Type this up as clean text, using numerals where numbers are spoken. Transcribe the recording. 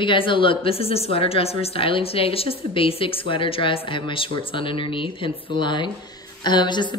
You guys, look, this is a sweater dress we're styling today. It's just a basic sweater dress. I have my shorts on underneath, hence the line. It's just a